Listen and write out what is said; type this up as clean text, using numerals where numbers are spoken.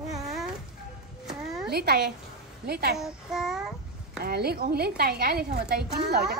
Lý tay, lý tay. À, liếc con liếc tay cái đi, xong rồi tay chín rồi cho.